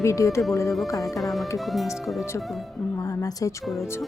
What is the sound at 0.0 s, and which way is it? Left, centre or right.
Speech, left.